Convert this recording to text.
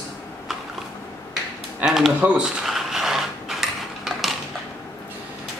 And the host.